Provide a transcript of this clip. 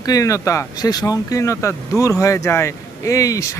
সেই সংকীর্ণতা দূর হয়ে যায় এই।